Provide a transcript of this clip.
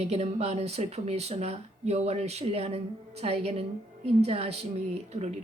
에게는 많은 슬픔이 있으나 여호와를 신뢰하는 자에게는 인자하심이 두르리라.